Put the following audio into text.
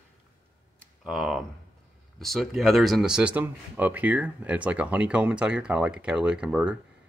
The soot gathers in the system up here. It's like a honeycomb inside here, kind of like a catalytic converter.